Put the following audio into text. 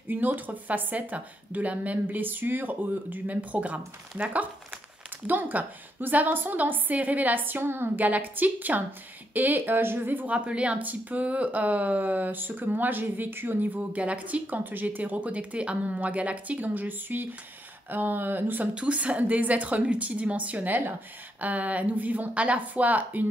Une autre facette de la même blessure, du même programme. D'accord ? Donc, nous avançons dans ces révélations galactiques et je vais vous rappeler un petit peu ce que moi j'ai vécu au niveau galactique quand j'ai été reconnectée à mon moi galactique. Donc, nous sommes tous des êtres multidimensionnels. Nous vivons à la fois